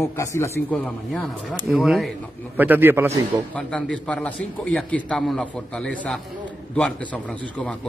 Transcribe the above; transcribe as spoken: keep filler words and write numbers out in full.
Casi las cinco de la mañana, ¿verdad? ¿Qué hora es? No, no, Faltan diez para las cinco. Faltan diez para las cinco y aquí estamos en la Fortaleza Duarte, San Francisco de Macorís.